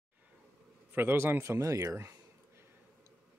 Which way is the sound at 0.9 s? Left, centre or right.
Right.